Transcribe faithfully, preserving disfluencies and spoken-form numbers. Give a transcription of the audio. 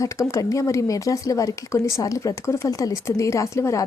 కటకం కన్యా మరియు మీనరాశుల వారికి కొన్నిసార్లు ప్రతికూల ఫలితాలు ఇస్తుంది. ఈ రాశుల వారి.